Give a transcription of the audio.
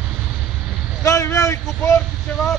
Daj veliku porciju ćevapa.